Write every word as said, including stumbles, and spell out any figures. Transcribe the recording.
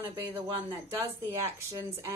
To be the one that does the actions.